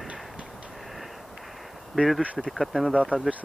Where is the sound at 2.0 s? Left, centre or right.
Centre.